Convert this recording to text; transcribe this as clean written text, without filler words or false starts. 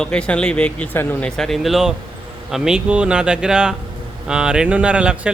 లొకేషన్లో ఈ వెహికల్స్ అన్నీ ఉన్నాయి సార్. ఇందులో మీకు నా దగ్గర 2.5 లక్షలు.